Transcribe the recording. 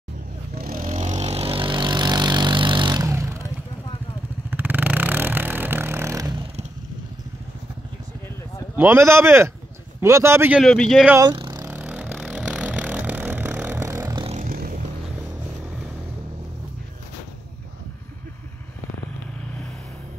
Muhammed abi. Murat abi geliyor, bir geri al.